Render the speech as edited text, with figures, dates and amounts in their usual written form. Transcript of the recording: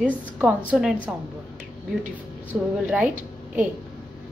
Is consonant sound word. Beautiful. So we will write A.